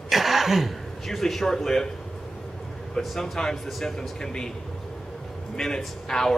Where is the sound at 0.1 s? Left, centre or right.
Centre.